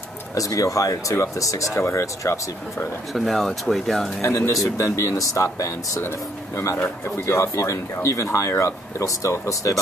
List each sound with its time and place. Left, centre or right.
0.3 s speech: left
3.1 s speech: centre
4.2 s speech: left
7.2 s speech: left